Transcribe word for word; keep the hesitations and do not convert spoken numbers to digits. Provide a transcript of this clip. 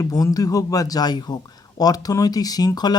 বন্দী হোক বা যাই হোক, অর্থনৈতিক শৃঙ্খলা।